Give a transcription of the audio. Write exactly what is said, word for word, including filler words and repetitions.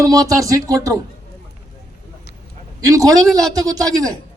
ಮೂವತ್ತಾರು ಸೀಟ್ ಕೊಟ್ಟರು, ಇನ್ನು ಕೊಡೋದಿಲ್ಲ ಅಂತ ಗೊತ್ತಾಗಿದೆ.